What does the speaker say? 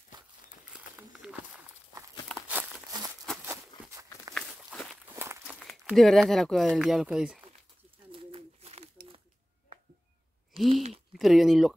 De verdad está la cueva del diablo que dice. Pero yo ni loca.